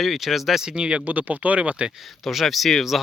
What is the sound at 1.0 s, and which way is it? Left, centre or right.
Speech, right.